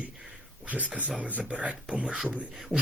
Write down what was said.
Уже сказали забирать по Межові.